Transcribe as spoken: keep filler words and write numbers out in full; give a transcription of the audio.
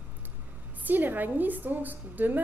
Si l'Ereignis donc demeure